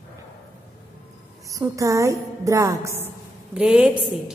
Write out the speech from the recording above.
શું થાય? દ્રાક્ષ. ગ્રેપ્સ.